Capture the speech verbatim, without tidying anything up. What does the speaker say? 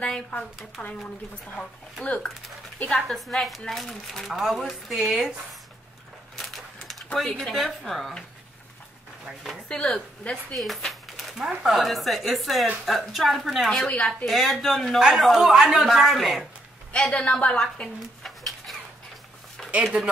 They ain't probably, they probably ain't want to give us the whole pack. Look, it got the snack names on it. Oh, what's this? Where you get that from? Right here. See, look, that's this. My What it said? It said, uh, try to pronounce it. And we got this. I know, oh, I know German. Edanoba. Edanoba.